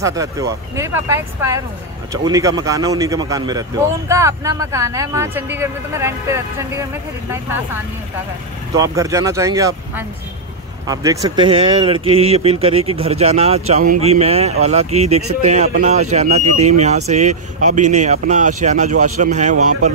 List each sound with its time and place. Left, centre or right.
0.0 s speech: centre
8.7 s speech: centre; by 19.5 s right
19.5 s speech: right